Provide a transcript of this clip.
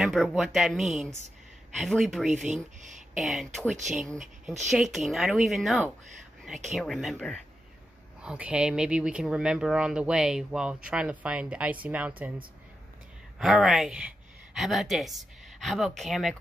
Remember what that means. Heavily breathing and twitching and shaking. I don't even know. I can't remember. Okay, maybe we can remember on the way while trying to find the icy mountains. Alright, how about this? How about Kamek